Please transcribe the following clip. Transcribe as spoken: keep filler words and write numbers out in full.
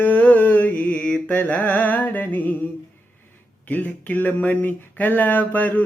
ఈతలాడని కిల్ల కిల్లమని కలాపరు.